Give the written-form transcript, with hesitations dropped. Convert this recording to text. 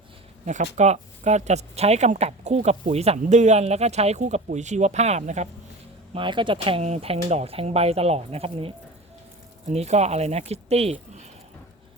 นะครับ ก็จะใช้กำกับคู่กับปุ๋ย3 เดือน แล้วก็ใช้คู่กับปุ๋ยชีวภาพนะครับ ไม้ก็จะแทงดอกแทงใบตลอดนะครับนี้ อันนี้ก็อะไรนะคิตตี้